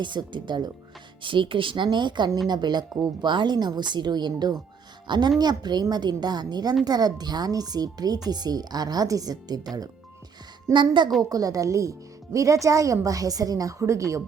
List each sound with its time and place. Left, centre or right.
0.0 s speech: right
1.2 s a woman's voice: right
10.7 s speech: right
11.2 s speech: right